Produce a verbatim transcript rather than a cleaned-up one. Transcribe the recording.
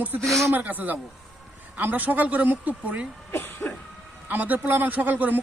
মসজিদের ইমামের কাছে যাব। আমরা সকাল করে মুক্তব পড়ি, আমাদের পোলাপান সকাল করে।